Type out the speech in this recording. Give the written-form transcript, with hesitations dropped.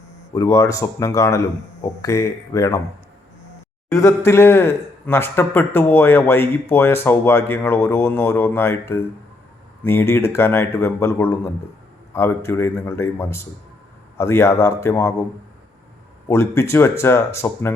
ഒരുപാട് സ്വപ്നം കാണലും ഒക്കെ വേണം. ജീവിതത്തിൽ നഷ്ടപ്പെട്ടു പോയ, വൈകിപ്പോയ സൗഭാഗ്യങ്ങൾ ഓരോന്നോരോന്നായിട്ട് നേടിയെടുക്കാനായിട്ട് വെമ്പൽ കൊള്ളുന്നുണ്ട് ആ വ്യക്തിയുടെയും നിങ്ങളുടെയും മനസ്സ്. അത് യാഥാർത്ഥ്യമാകും. ഒളിപ്പിച്ചു വെച്ച സ്വപ്നങ്ങൾ.